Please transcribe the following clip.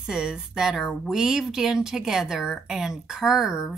That are weaved in together and curved.